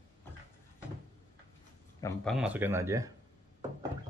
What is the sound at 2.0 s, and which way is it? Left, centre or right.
Speech, centre.